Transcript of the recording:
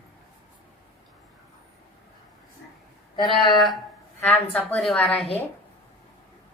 तर हा आमचा परिवार आहे.